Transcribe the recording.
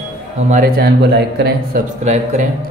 हमारे चैनल को लाइक करें, सब्सक्राइब करें।